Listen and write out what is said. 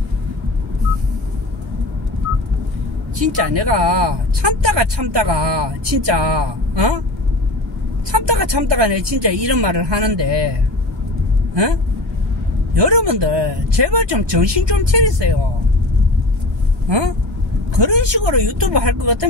진짜 내가 참다가 참다가 진짜, 어? 참다가 참다가 내 진짜 이런 말을 하는데, 어? 여러분들 제발 좀 정신 좀 차리세요. 어? 그런 식으로 유튜브 할 것 같으면.